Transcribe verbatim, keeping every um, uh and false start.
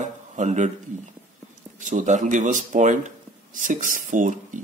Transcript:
hundred E. So that will give us zero point six four E.